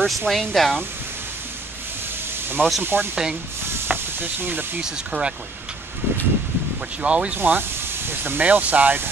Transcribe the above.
First laying down, the most important thing, positioning the pieces correctly. What you always want is the male side.